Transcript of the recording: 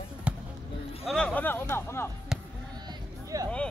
I'm out, I'm out, I'm out, I'm out. Yeah.